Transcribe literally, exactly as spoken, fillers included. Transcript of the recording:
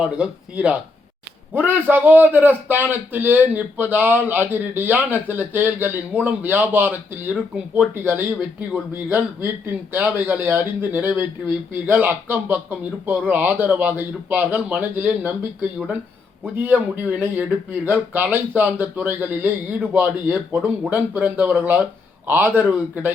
சீராகும். குரு சகோதர ஸ்தானத்திலே நிற்பதால் அதிரடியான சில செயல்களின் மூலம் வியாபாரத்தில் இருக்கும் போட்டிகளை வெற்றி கொள்வீர்கள். வீட்டின் தேவைகளை அறிந்து நிறைவேற்றி வைப்பீர்கள். அக்கம் பக்கம் இருப்பவர்கள் ஆதரவாக இருப்பார்கள். மனதிலே நம்பிக்கையுடன் புதிய முடிவினை எடுப்பீர்கள். கலை சார்ந்த துறைகளிலே ஈடுபாடு ஏற்படும். உடன் பிறந்தவர்களால் ஆதரவு கிடை.